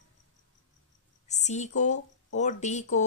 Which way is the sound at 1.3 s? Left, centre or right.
Centre.